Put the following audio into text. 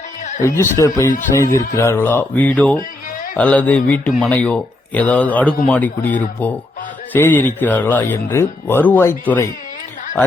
Register செய்திருக்கிறார்களா, வீடோ அல்லது வீட்டு மனையோ ஏதாவது அடுக்குமாடி குடியிருப்போ செய்திருக்கிறார்களா என்று வருவாய்த்துறை.